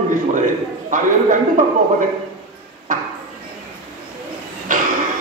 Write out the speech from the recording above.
Inglis mara. Are ru gandu ba ko ba de.